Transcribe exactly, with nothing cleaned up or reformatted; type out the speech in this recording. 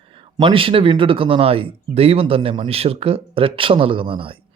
മനുഷ്യനെ വീണ്ടെടുക്കുന്നതിനായി ദൈവം തന്നെ മനുഷ്യർക്ക് രക്ഷ നൽകുന്നതിനായി.